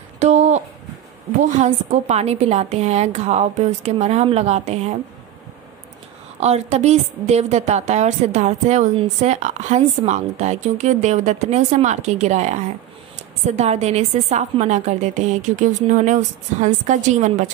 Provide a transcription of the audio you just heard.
तो वो हंस को पानी पिलाते हैं, घाव पे उसके मरहम लगाते हैं और तभी देवदत्त आता है और सिद्धार्थ से उनसे हंस मांगता है, क्योंकि देवदत्त ने उसे मार के गिराया है। सिद्धार्थ देने से साफ मना कर देते हैं क्योंकि उन्होंने उस हंस का जीवन बचाया।